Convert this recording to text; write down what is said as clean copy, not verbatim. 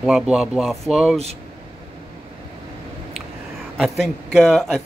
Blah, blah, blah flows. I think